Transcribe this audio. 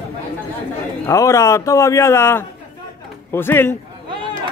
Ahora toma viada Fusil.